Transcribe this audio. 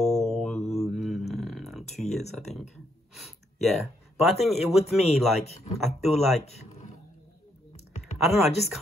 2 years, I think. Yeah. But I think with me, like, I feel like, I don't know, I just